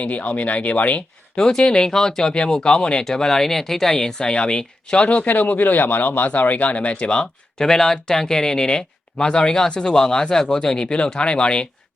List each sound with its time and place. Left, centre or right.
0.0 s speech: left
1.4 s speech: left
3.2 s speech: centre
3.9 s speech: left
5.2 s speech: left
6.4 s speech: left
7.6 s speech: centre; by 11.7 s left